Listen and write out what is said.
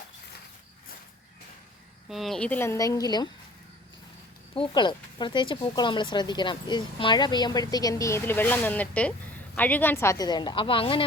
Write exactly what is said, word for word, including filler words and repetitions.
ഇതിലെന്തെങ്കിലും പൂക്കൾ, പ്രത്യേകിച്ച് പൂക്കൾ നമ്മൾ ശ്രദ്ധിക്കണം. ഈ മഴ പെയ്യുമ്പോഴത്തേക്ക് എന്ത് ചെയ്യും, ഇതിൽ വെള്ളം നിന്നിട്ട് അഴുകാൻ സാധ്യതയുണ്ട്. അപ്പോൾ അങ്ങനെ.